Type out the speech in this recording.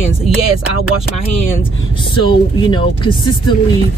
Yes, I wash my hands so, you know, consistently.